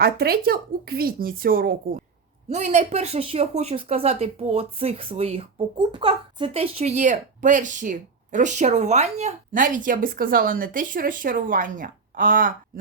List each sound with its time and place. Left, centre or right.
0.0 s speech: right